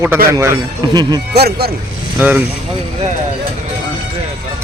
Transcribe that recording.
கூட்டம் தாங்க பாருங்க. பாருங்க பாருங்க. பாருங்க.